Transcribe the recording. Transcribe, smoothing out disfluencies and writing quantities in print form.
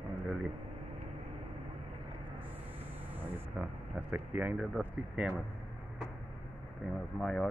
Olha ali. Olha só. Essa aqui ainda é das pequenas. Tem umas maiores.